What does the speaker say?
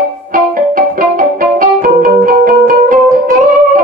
(no speech)